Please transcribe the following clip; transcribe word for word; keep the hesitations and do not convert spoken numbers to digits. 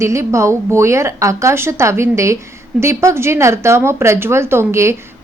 Dilip Bhau Bhoyar, Akash ताविंदे, Deepakji नर्तम, Prajwal तोंगे.